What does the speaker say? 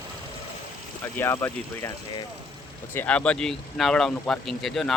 હજી આ બાજુ પડ્યા છે. પછી આ બાજુ નાવડાનું પાર્કિંગ છે જો.